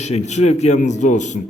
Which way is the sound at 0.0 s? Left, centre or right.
Left.